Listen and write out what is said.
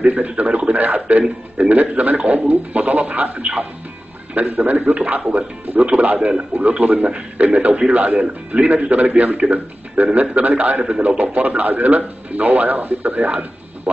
بين نادي الزمالك وبين اي حد تاني ان نادي الزمالك عمره ما طلب حق مش حقه. نادي الزمالك بيطلب حقه بس، وبيطلب العدالة، وبيطلب ان توفير العدالة. ليه نادي الزمالك بيعمل كده؟ لأن نادي الزمالك عارف ان لو توفرت العدالة ان هو هيعرف يكسب اي حد.